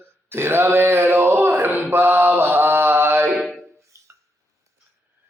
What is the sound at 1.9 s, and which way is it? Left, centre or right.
Mantra, right.